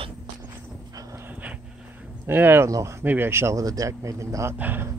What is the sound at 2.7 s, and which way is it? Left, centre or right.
Speech, right.